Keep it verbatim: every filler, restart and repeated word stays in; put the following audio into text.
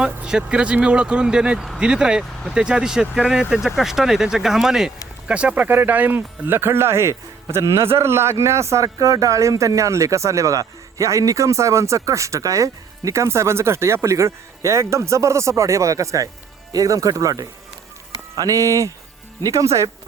शेतकऱ्याची मी ओळख करून देणे दिलीत राहे, पण त्याच्या आधी शेतकऱ्याने त्यांच्या कष्टाने, त्यांच्या घामाने कशा प्रकारे डाळिंब लखडलं आहे, म्हणजे नजर लागण्यासारखं डाळिंब त्यांनी आणले. कसं आणले बघा. हे आहे निकम साहेबांचं कष्ट. काय आहे? निकम साहेबांचं कष्ट. या पलीकडं या एकदम जबरदस्त प्लॉट. हे बघा कसं काय एकदम खट प्लॉट आहे. आणि निकम साहेब.